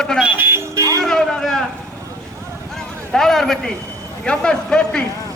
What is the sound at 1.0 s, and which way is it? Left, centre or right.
Speech, centre.